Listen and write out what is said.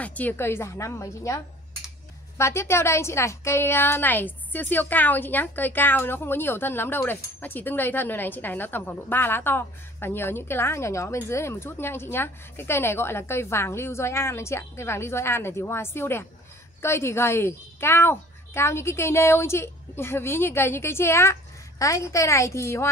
Chia cây giả năm anh chị nhá. Và tiếp theo đây anh chị này, cây này siêu siêu cao anh chị nhá. Cây cao nó không có nhiều thân lắm đâu đây, nó chỉ từng đây thân rồi này anh chị này, nó tầm khoảng độ 3 lá to và nhiều những cái lá nhỏ nhỏ bên dưới này một chút nhá anh chị nhá. Cái cây này gọi là cây vàng lưu Doi An anh chị ạ. Cây vàng lưu Doi An này thì hoa siêu đẹp. Cây thì gầy, cao, cao như cái cây nêu anh chị, ví như gầy như cây tre á. Đấy, cái cây này thì hoa.